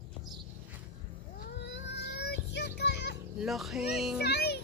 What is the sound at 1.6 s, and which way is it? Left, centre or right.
Child singing, left.